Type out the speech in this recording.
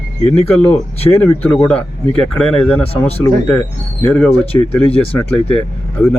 ఎన్నికల్లో చేయని వ్యక్తులు కూడా మీకు ఎక్కడైనా ఏదైనా సమస్యలు ఉంటే నేరుగా వచ్చి తెలియజేసినట్లయితే అవి.